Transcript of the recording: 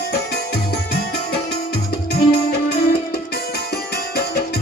(no speech)